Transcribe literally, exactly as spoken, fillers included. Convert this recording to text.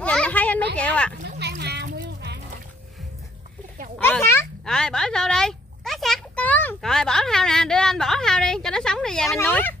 Nhìn thấy anh mấy triệu à. Rồi, rồi bỏ vô đây. Có sắt con. Rồi bỏ thao nè, đưa anh bỏ thao đi cho nó sống đi về mình nuôi.